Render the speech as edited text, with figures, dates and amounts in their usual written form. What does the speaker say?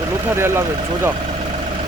로타리 하려면 조작.